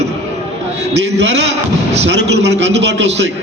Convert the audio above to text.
దీని ద్వారా సరుకులు మనకు అందుబాటులో వస్తాయి.